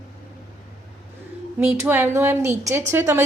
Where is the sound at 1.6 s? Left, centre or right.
Centre.